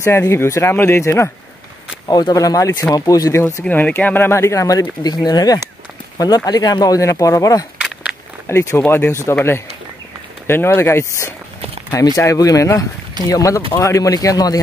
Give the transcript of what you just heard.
त्यहाँदेखि भ्यू चाहिँ राम्रो देखिन्छ होइन। अब तपाईँलाई म अलिक छेउमा पुगेपछि देखाउँछु, किनभने क्यामेरामा अलिक राम्ररी देखिँदैन क्या, मतलब अलिक राम्रो आउँदैन परबाट। अलिक छेउबाट देखाउँछु तपाईँलाई, हेर्नु त गाइस। हामी चाहिँ आइपुग्यौँ होइन। यो मतलब अगाडि मैले किन नदेखा।